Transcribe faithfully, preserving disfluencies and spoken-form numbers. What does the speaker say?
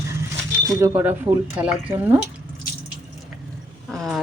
পুজো করা ফুল ফেলার জন্য। আর।